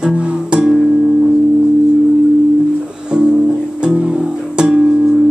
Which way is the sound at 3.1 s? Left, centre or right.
Centre.